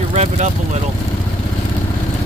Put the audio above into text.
Rev it up a little.